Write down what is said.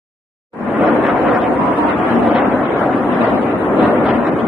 (no speech)